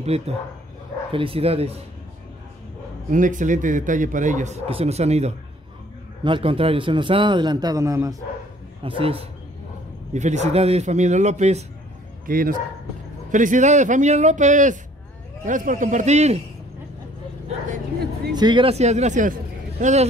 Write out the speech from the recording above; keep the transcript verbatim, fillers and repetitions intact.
Completo. Felicidades. Un excelente detalle para ellos que se nos han ido. No, al contrario, se nos han adelantado nada más. Así es. Y felicidades, familia López. Que nos... Felicidades, familia López. Gracias por compartir. Sí, gracias, gracias. Gracias.